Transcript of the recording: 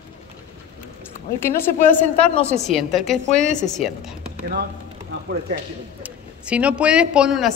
El que no se pueda sentar, no se sienta. El que puede, se sienta. Cannot, put a chair. Si no puedes, pon una